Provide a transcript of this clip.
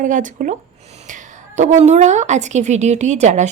গাছগুলো। তো বন্ধুরা, আজকে ভিডিওটি যারা